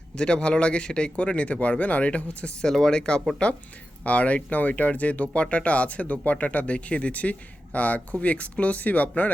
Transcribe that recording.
যেটা ভালো লাগে সেটাই করে নিতে পারবেন। আর এটা হচ্ছে সালোয়ারের কাপড়টা। আর রাইট now এটার যে দোপাট্টাটা আছে, দোপাট্টাটা দেখিয়ে দিচ্ছি। খুবই এক্সক্লুসিভ আপনার।